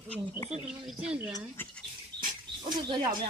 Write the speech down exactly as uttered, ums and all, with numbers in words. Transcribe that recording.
我说怎么没见人？我这个要不要？